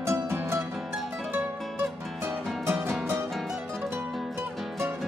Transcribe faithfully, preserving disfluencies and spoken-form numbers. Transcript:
(no speech)